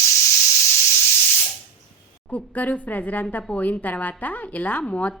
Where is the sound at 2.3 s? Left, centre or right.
Left.